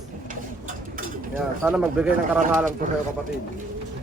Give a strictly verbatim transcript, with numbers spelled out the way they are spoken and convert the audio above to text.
Yan, sana magbigay ng karangalan po sa'yo, kapatid.